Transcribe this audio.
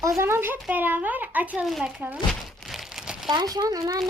O zaman hep beraber açalım bakalım. Ben şu an anneannem.